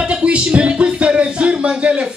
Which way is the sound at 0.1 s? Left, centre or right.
Right.